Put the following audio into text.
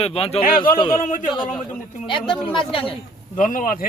হ্যাঁ, জলের মধ্যে মূর্তি একদম মাঝখানে। ধন্যবাদ।